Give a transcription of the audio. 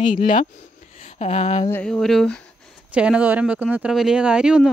ഇല്ല. ഒരു ചേന തോരൻ വെക്കുന്നത് അത്ര വലിയ കാര്യമൊന്നും.